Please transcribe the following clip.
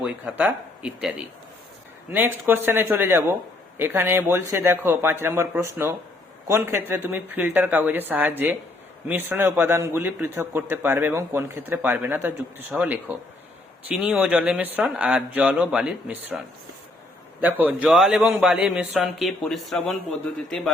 বই খাতা ইত্যাদি। নেক্সট কোশ্চেনে চলে যাব। এখানে বলছে দেখো 5 নম্বর প্রশ্ন, কোন ক্ষেত্রে তুমি ফিল্টার কাগজের সাহায্যে মিশ্রণের উপাদানগুলি পৃথক করতে পারবে এবং কোন ক্ষেত্রে পারবে না তা যুক্তিসহ লেখো। চিনি ও জলের মিশ্রণ আর জল ও বালির মিশ্রণ। দেখো, জল এবং বালির মিশ্রণকে পরিস্রাবণ পদ্ধতিতে বা